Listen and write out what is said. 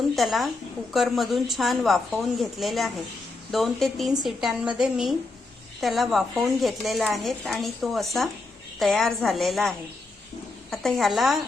त्याला कुकरमधून छान वाफवून घेतलेले आहे. 2 ते 3 सिट्यांमध्ये मी त्याला वाफवून घेतलेला आहे आणि तो असा तयार झालेला आहे. आता ह्याला.